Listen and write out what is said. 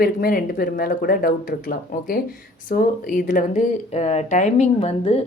பேருக்குமே ரெண்டு பேர் மேலே கூட டவுட் இருக்கலாம். ஓகே, ஸோ இதில் வந்து டைமிங் வந்து.